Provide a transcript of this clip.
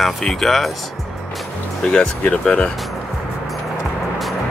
Down for you guys, so you guys can get a better.